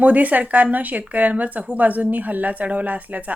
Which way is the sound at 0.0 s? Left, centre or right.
Right.